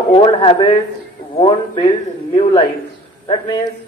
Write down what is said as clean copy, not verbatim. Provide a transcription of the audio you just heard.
Old habits won't build new life. That means.